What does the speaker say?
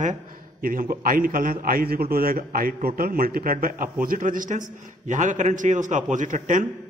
है। यदि हमको आई निकालना है तो I is equal to हो जाएगा I total multiplied by opposite resistance. यहाँ का करंट चाहिए तो उसका अपोजिट है 10।